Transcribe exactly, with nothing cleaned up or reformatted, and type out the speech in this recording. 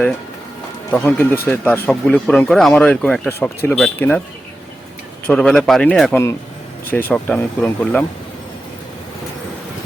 তখন কিন্তু সে তার শখগুলি পূরণ করে। আমারও এরকম একটা শখ ছিল ব্যাট কেনার, ছোটোবেলায় পারিনি, এখন সেই শখটা আমি পূরণ করলাম।